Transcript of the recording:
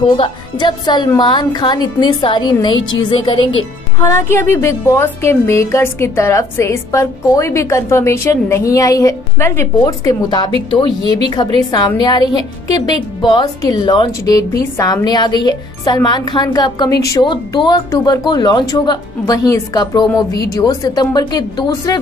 होगा जब सलमान खान इतनी सारी नई चीजें करेंगे। हालांकि अभी बिग बॉस के मेकर्स की तरफ से इस पर कोई भी कंफर्मेशन नहीं आई है। वेल, रिपोर्ट्स के मुताबिक तो ये भी खबरें सामने आ रही हैं कि बिग बॉस की लॉन्च डेट भी सामने आ गई है। सलमान खान का अपकमिंग शो 2 अक्टूबर को लॉन्च होगा। वहीं इसका प्रोमो वीडियो सितंबर के दूसरे